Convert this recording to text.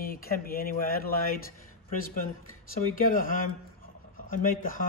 Can be anywhere, Adelaide, Brisbane. So we go to the home, I meet the